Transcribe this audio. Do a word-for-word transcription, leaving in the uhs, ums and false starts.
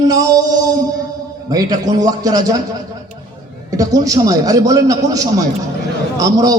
নাওম। ভাই, এটা কোন ওয়াক্তের আজান? এটা কোন সময়? আরে বলেন না, কোন সময়? আমরাও।